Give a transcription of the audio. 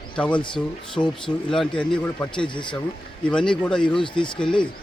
Towels, soaps ఇలాంటివన్నీ కూడా purchase చేశాము. ఇవన్నీ కూడా ఈరోజు తీసుకెళ్ళి.